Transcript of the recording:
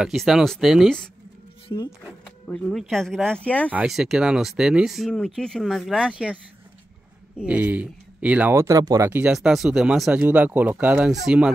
Aquí están los tenis. Sí, pues muchas gracias. Ahí se quedan los tenis. Sí, muchísimas gracias. Y la otra por aquí ya está su demás ayuda colocada encima.